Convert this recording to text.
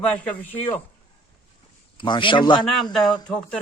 Başka bir şey yok. Maşallah. Benim anam da doktor.